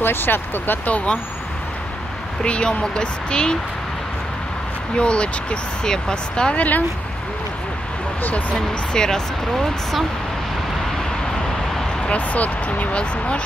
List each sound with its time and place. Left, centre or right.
0.0 s speech: left
0.8 s speech: left
2.4 s speech: left
4.9 s speech: left
8.2 s speech: left
8.5 s speech: centre
12.1 s speech: left